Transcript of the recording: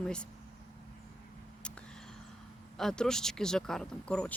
Трошечки жакардом. Коротше.